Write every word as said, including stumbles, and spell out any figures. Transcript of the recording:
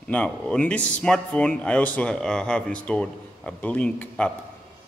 Now, on this smartphone, I also uh, have installed a Blink app.